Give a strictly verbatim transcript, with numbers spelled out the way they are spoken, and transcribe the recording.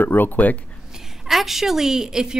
It real quick. Actually, if